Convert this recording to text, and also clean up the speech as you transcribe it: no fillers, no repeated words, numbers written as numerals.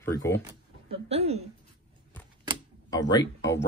Pretty cool. Ba-boom. All right.